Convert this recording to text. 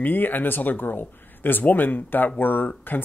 Me and this other girl, this woman that were